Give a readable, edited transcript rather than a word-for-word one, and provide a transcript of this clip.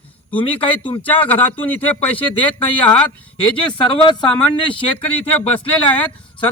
तुम्ही काही तुमच्या घरातून इथे पैसे देत नाही आहात. हे जे सर्वसामान्य शेतकरी इथे बसलेले आहेत.